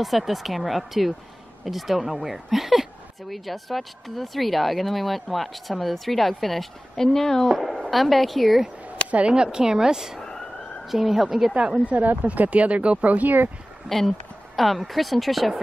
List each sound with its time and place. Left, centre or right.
0.0 s speech: centre
9.3 s a woman's voice: centre
11.8 s speech: right
13.8 s speech: centre